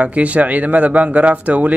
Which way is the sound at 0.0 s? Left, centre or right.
Right.